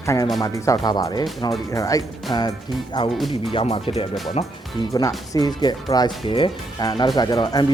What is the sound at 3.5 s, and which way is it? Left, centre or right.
Speech, left.